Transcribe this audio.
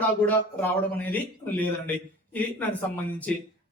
కూడా రావడం అనేది లేదండి. ఇది దానికి సంబంధించి.